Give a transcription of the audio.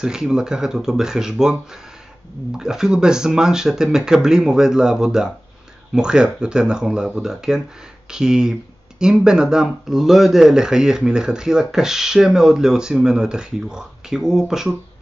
צריכים לקחת אותו בחשבון, אפילו בזמן שאתם מקבלים עובד לעבודה, מוכר יותר נכון לעבודה, כן? כי אם בן אדם לא יודע לחייך מלכתחילה, קשה מאוד להוציא ממנו את החיוך, כי הוא פשוט